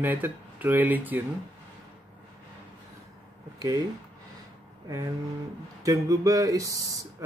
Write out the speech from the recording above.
United Religion. Okay, and John Guba is